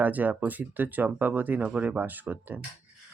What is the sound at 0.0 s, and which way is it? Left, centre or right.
Speech, right.